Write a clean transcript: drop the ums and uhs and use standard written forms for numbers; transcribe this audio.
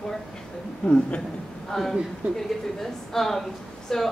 Work. I'm gonna get through this. So.